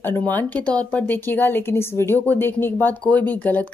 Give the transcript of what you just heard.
अनुमान के तौर पर देखिएगा, लेकिन इस वीडियो को देखने के बाद कोई भी गलत।